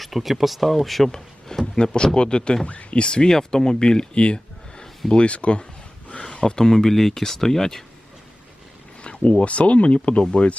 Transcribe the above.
Штуки поставив, щоб не пошкодити і свій автомобіль, і близько автомобілі, які стоять. О, салон мені подобається.